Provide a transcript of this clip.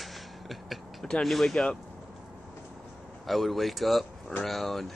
What time do you wake up? I would wake up around